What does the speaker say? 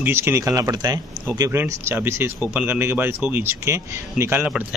घींच के निकालना पड़ता है। ओके फ्रेंड्स, चाबी से इसको ओपन करने के बाद इसको खींच के निकालना पड़ता है।